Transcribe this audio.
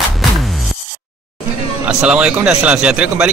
Assalamualaikum dan salam sejahtera. Kembali.